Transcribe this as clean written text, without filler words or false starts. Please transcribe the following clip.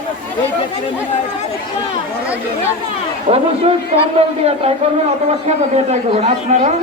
এই ক্ষেত্রে মনে হয় একটু বড় ইয়ে। অবশ্যই কম্বল দিয়ে ট্রাই করবেন অথবা খেতা দিয়ে ট্রাই করবেন আপনারা।